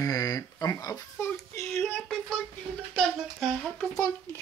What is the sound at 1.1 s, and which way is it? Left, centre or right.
Child singing, left.